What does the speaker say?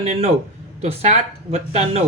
અને 9, તો 7 વત્તા 9.